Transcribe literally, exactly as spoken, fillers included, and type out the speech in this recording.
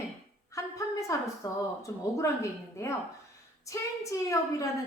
한 판매사로서 좀 억울한 게 있는데요. 체인지업이라는